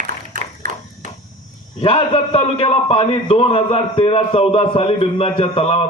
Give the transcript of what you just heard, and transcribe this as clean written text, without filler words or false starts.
ह्या जत तालुक्याला पाणी 2013-14 साली बिरनाच्या तलावात.